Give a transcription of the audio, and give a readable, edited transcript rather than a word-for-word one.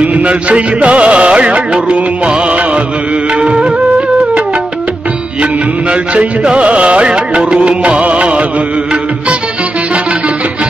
இன்னல் செய்தாள் ஒரு மாது, இன்னல் செய்தாள் ஒரு மாது.